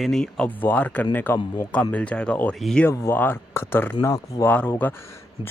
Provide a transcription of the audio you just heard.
नहीं, अब वार करने का मौका मिल जाएगा और ये वार खतरनाक वार होगा।